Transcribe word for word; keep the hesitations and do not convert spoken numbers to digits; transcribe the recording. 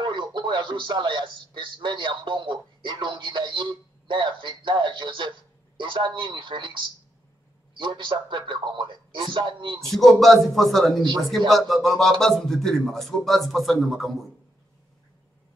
Oyo oyo azosala ya spécimen ya mbongo, elongi na ye na ya, na ya Joseph, eza nini? Félix, yebisa peuple congolais eza nini? Sikoyo base faut asala nini? Parce que balobaka base moto etelemaka. Sikoyo base faut asala na makambo oyo.